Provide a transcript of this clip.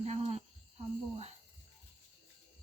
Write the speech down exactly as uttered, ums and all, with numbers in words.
ทางห้องหอมบัว.